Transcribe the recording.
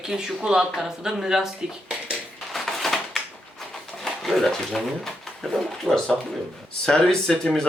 Şukul alt tarafı da plastik. Böyle açacağım ya. Ya ben kutular saklıyorum ya. Servis setimizi.